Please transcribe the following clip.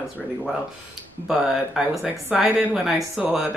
Really well. But I was excited when I saw